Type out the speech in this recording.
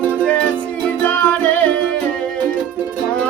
খুঁজেছি যারে।